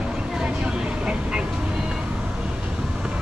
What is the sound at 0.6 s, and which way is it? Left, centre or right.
Vehicle, centre.